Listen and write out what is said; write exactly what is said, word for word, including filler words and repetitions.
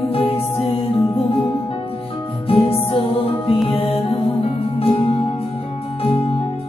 Wasted alone at this old piano.